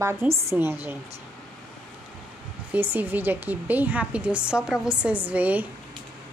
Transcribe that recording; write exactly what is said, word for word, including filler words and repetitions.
Baguncinha, gente. Fiz esse vídeo aqui bem rapidinho só pra vocês verem.